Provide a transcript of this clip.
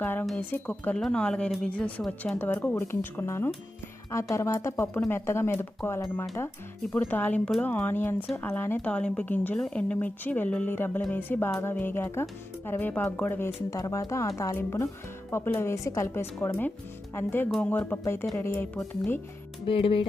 కారం వేసి కుక్కర్లో 4-5 విజిల్స్ వచ్చేంత వరకు ఉడికించుకున్నాను. ఆ తర్వాత పప్పును మెత్తగా మెదుపుకోవాలన్నమాట. ఇప్పుడు తాలింపులో ఆనియన్స్, అలానే తాలింపు గింజలు, ఎండుమిర్చి, వెల్లుల్లి రెబ్బలు వేసి బాగా వేగాక కరివేపాకు కూడా వేసిన తర్వాత ఆ తాలింపును పప్పులో వేసి కలిపేసుకోవడమే. అంతే, గోంగూర పప్పు అయితే రెడీ అయిపోతుంది. వేడివేడి.